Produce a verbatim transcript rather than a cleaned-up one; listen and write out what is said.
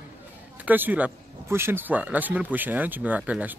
En tout cas, sur la prochaine fois, la semaine prochaine, hein, tu me rappelles la